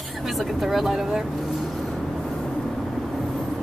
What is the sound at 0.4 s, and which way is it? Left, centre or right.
Speech, centre.